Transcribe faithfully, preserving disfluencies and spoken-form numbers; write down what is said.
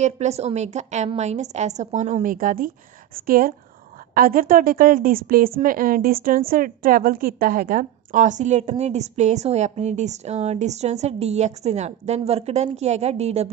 Plus omega m minus s upon omega the square. اگر تہاڈے کول displacement distance travel کیتا ہیگا، oscillator نے displace ہویا اپنی distance D x دے نال، دین ورک ڈن کی آئے گا؟ D.